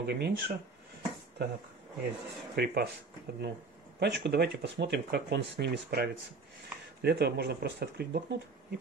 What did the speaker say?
Меньше. Так, я здесь припас одну пачку. Давайте посмотрим, как он с ними справится. Для этого можно просто открыть блокнот и